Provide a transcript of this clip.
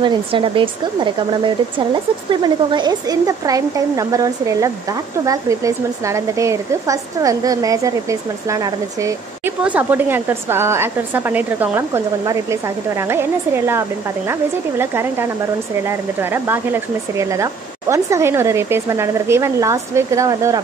Instant அப்டேட்ஸ்க்கு மறக்காம நம்ம YouTube சேனலை சப்ஸ்கிரைப் பண்ணிக்கோங்க. எஸ், இந்த prime time number 1 சீரியலில் back to back replacements நடந்துகிட்டே இருக்குது. ஃபர்ஸ்ட் வந்து மேஜர் ரீப்ளேஸ்மெண்ட்ஸ்லாம் நடந்துச்சு. இப்போ சப்போர்ட்டிங் ஆக்டர்ஸாக பண்ணிட்டு இருக்கவங்களாம் கொஞ்சம் கொஞ்சமாக ரீப்ளேஸ் ஆகிட்டு வராங்க. என்ன சீரியலா அப்படின்னு பார்த்தீங்கன்னா, விஜய் டிவியில் கரண்டாக நம்பர் 1 சீரியலாக இருந்துட்டு வர பாக்யலட்சுமி சீரியலில் தான் ஒன்ஸ் அகைன் ஒரு ரீப்ளேஸ்மெண்ட் நடந்திருக்கு. Even last week தான் வந்து ஒரு